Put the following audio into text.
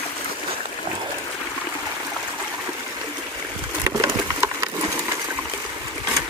(no speech)